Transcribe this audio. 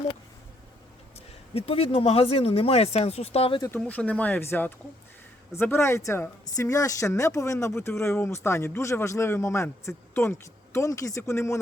Відповідно, магазину немає сенсу ставити, тому що немає взятку. Забирається, сім'я ще не повинна бути в ройовому стані. Дуже важливий момент. Це тонкість, яку не можна.